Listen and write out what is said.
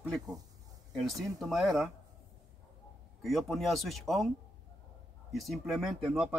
Explico. El síntoma era que yo ponía switch on y simplemente no aparecía.